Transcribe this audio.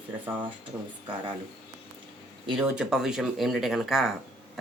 శిరసాష్ట నమస్కారాలు. ఈరోజు చెప్ప విషయం ఏమిటంటే కనుక,